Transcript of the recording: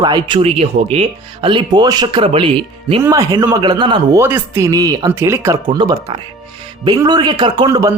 ರಾಯಚೂರಿಗೆ ಹೋಗಿ ಅಲ್ಲಿ ಪೋಷಕರ ಬಳಿ ನಿಮ್ಮ ಹೆಣ್ಣು ಮಗಳನ್ನ ನಾನು ಓದಿಸ್ತೀನಿ ಅಂತ ಹೇಳಿ ಕರ್ಕೊಂಡು ಬರ್ತಾರೆ. ಬೆಂಗಳೂರಿಗೆ ಕರ್ಕೊಂಡು ಬಂದ.